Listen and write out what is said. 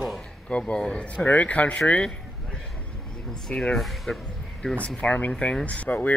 Gobo. It's very country. You can see they're doing some farming things. But we